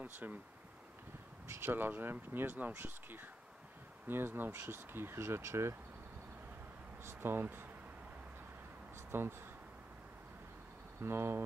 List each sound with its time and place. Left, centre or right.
0.0 s speech: right
1.5 s speech: right
7.1 s speech: right
9.1 s speech: right
11.0 s speech: right